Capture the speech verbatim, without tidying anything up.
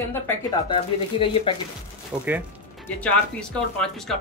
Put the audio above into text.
अंदर पैकेट आता है। अब ये देखिएगा ये पैकेट, ओके, ये चार पीस का और पांच पीस का।